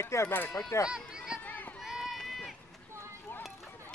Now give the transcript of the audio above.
Right there, Maddox, right there.